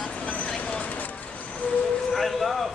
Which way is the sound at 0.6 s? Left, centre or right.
Left.